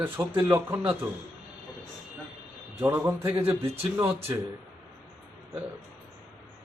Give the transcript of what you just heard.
শক্তির লক্ষণ না তো, জনগণ থেকে যে বিচ্ছিন্ন হচ্ছে।